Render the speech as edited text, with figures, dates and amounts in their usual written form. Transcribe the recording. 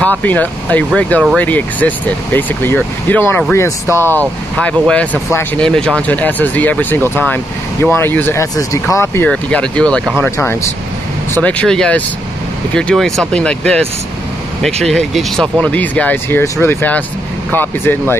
Copying a rig that already existed. Basically, you don't want to reinstall HiveOS and flash an image onto an SSD every single time. You want to use an SSD copier if you got to do it like 100 times. So make sure you guys, if you're doing something like this, make sure you get yourself one of these guys here. It's really fast, copies it in like